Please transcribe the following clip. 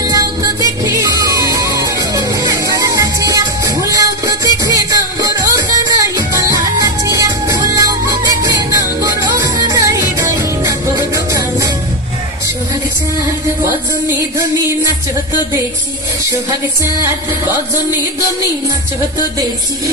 তো দেখি, একবার নাচিয়া ভুলাও তো দেখি না গোরো কানাই, পালা নাচিয়া ভুলাও তো দেখি না গোরো কানাই, রাই না গোরো কানাই। সোহাগ চাঁদ বদনি ধনি নাচ তো দেখি, সোহাগ চাঁদ বদনি ধনি নাচ তো দেখি।